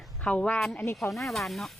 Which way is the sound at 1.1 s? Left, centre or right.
Centre.